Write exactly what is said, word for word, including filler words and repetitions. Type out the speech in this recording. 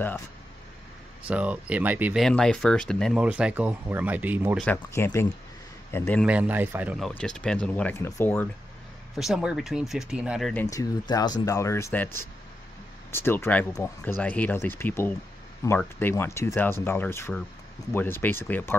Stuff. So it might be van life first and then motorcycle, or it might be motorcycle camping and then van life. I don't know. It just depends on what I can afford. For somewhere between fifteen hundred and two thousand dollars, that's still drivable, 'cause I hate how these people mark they want two thousand dollars for what is basically a park.